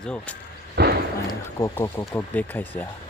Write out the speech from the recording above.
જો અહીંયા કોક કોક કોક કોક દેખાય છે આ.